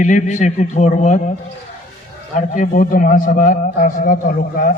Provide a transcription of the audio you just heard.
दिलीप सेकू थोरवत, भारतीय बौद्ध महासभा, तासगाव तालुका.